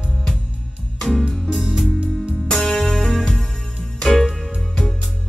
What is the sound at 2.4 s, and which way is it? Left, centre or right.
Music, centre.